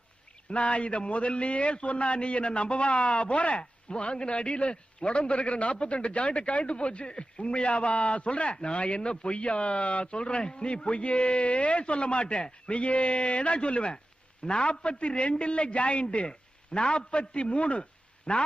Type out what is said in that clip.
நான் இத முதல்லயே சொன்னா நீ என்ன நம்பவா போற? வாங்கின அடியில உடம்பு இருக்கிற 42 ஜாயிண்ட் கழண்டு போச்சு. உண்மையாவா சொல்ற? நான் என்ன பொய்யா சொல்றேன்? நீ பொய்யே சொல்ல மாட்ட, மெய்யே தான் சொல்லுவேன். 42 இல்ல ஜாயிண்ட், 43.